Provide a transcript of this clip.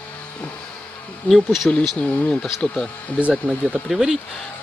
Не упущу лишнего момента что-то обязательно где-то приварить.